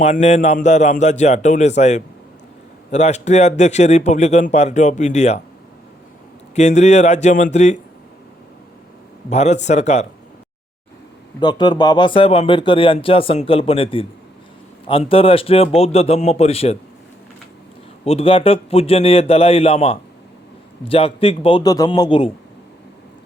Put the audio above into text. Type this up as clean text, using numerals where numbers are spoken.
माननीय नामदार रामदासजी आठवले साहेब, राष्ट्रीय अध्यक्ष, Republican party of India, केंद्रीय राज्यमंत्री, भारत सरकार. डॉक्टर बाबासाहेब आंबेडकर यांच्या संकल्पनेतील आंतरराष्ट्रीय बौद्ध धम्म परिषद उद्घाटक पूजनीय दलाई लामा, जागतिक बौद्ध धम्मगुरू.